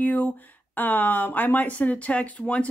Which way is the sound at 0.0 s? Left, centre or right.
Left.